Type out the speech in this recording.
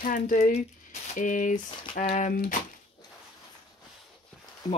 Can do is